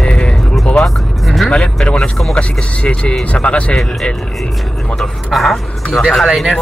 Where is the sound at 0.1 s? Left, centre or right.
Left.